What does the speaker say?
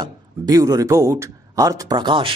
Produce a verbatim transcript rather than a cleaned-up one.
Bureau report, Arth Prakash.